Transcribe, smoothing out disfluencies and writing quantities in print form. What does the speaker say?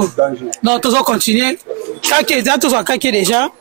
Donc tozo continuer kake eza, tozwa kake déjà.